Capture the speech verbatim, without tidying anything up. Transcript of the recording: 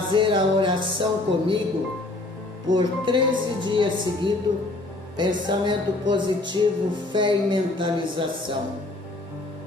Fazer a oração comigo por treze dias seguidos, pensamento positivo, fé e mentalização.